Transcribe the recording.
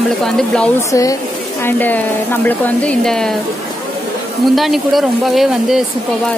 நம்மளுக்கு வந்து blouse and நம்மளுக்கு வந்து இந்த முந்தானி கூட ரொம்பவே வந்து சூப்பராக.